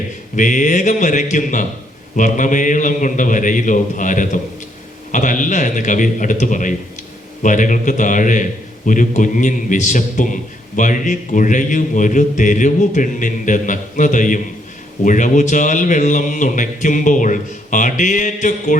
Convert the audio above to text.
വേഗം വരയ്ക്കുന്ന വർണ്ണമേളം കൊണ്ട വരയിലോ ഭാരതം. അതല്ല എന്ന് കവി അടുത്ത് പറയും. വരകൾക്ക് താഴെ ഒരു കുഞ്ഞിൻ വിശപ്പും വഴി കുഴയും ഒരു തെരുവു പെണ്ണിന്റെ നഗ്നതയും ഉഴവുചാൽ വെള്ളം നുണയ്ക്കുമ്പോൾ അടിയേറ്റ്.